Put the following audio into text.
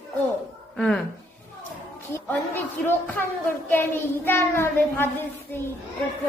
있고 응. 언제 기록한 걸 깨면 2달러를 받을 수 있고.